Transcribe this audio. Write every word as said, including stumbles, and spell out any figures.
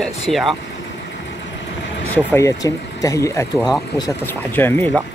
شاسعة سوف يتم تهيئتها وستصبح جميلة.